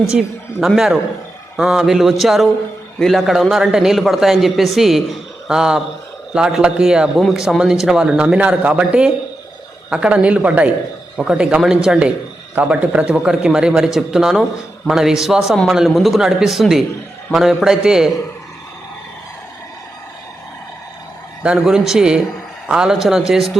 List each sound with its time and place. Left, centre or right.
0.0 s a man's voice: centre
21.4 s speech: centre